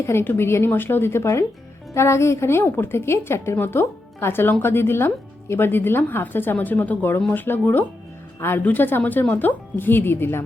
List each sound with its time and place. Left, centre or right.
0.0 s a woman's voice: left